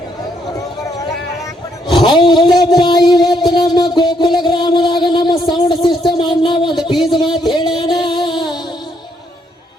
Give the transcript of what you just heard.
ಹೌದಪ್ಪ, ಇವತ್ತು ನಮ್ಮ ಗೋಕುಲ ಗ್ರಾಮದಾಗ ನಮ್ಮ ಸೌಂಡ್ ಸಿಸ್ಟಮ್ ಅಣ್ಣ ಒಂದು ಬೀಜ ಮಾತು ಹೇಳ್ಯಾನ.